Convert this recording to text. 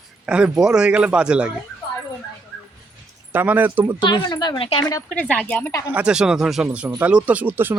আরে বড় হয়ে গেলে বাজে লাগে। তার মানে তুমি পারবো না, পারবো না, ক্যামেরা অফ করে জাগে আমার টাকা। আচ্ছা শোনো শোনো শোনো শোনো, তাহলে উত্তর শুনে।